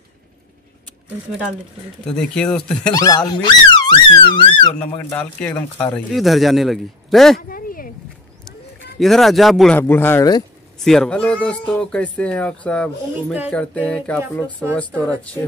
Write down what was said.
इसमें डाल देते हैं। तो देखिए दोस्तों लाल मिर्च, सूखी हुई मिर्च और नमक डाल के एकदम खा रही है। इधर जाने लगी रे, इधर आ जा बूढ़ा बूढ़ा रे सियर। हेलो दोस्तों, कैसे हैं आप सब? उम्मीद करते हैं कि आप लोग स्वस्थ और अच्छे।